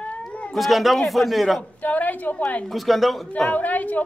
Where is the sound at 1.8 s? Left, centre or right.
Left.